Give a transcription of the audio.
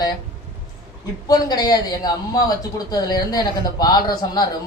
இப்போன்னு கிடையாது, எங்கள் அம்மா வச்சு கொடுத்ததுலேருந்து எனக்கு அந்த பால் ரசம்னா ரொம்ப.